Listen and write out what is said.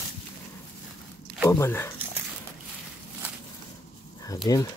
Обана. Один.